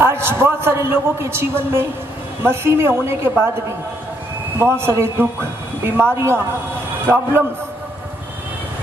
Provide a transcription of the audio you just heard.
आज बहुत सारे लोगों के जीवन में मसीह में होने के बाद भी बहुत सारे दुख, बीमारियां, प्रॉब्लम्स।